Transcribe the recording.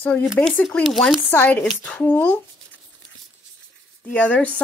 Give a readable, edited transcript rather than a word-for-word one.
So you basically, one side is tulle, the other